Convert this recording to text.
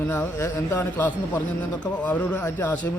എന്താണ് ക്ലാസ് എന്ന് പറഞ്ഞതെന്നൊക്കെ അവരോട് ആയിട്ട് ആശയം.